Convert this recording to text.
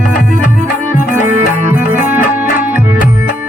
(no speech)